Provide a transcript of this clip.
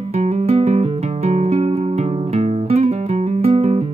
(no speech)